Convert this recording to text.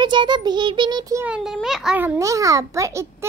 ज़्यादा भीड़ भी नहीं थी मंदिर में और हमने यहाँ पर इतने।